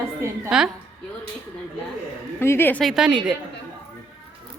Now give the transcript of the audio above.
ಹಾಂ, ಇದೆ, ಸೈತಾನ್ ಇದೆ.